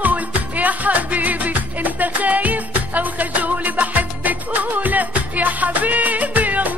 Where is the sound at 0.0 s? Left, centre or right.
Right.